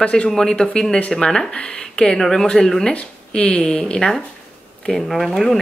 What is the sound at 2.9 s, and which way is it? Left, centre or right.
Speech, left.